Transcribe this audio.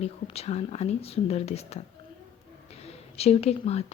खूप छान आणि सुंदर दिसतात. शेवटी एक महत्त्व.